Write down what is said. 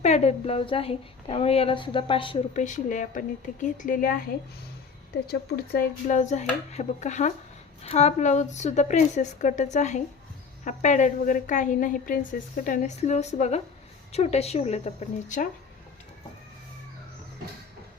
Padded blouse आहे, त्यामुळे यालासुद्धा 500 रुपये शिलाई आपण इथे घेतलेले आहे. त्याच्या पुढचा एक ब्लाऊज आहे. हे बघा, हा ब्लाऊजसुद्धा प्रिन्सेस कटच आहे. हा पॅडेड वगैरे काही नाही, प्रिन्सेस कट आणि स्लीव्स बघा छोट्या शिवलेत आपण याच्या.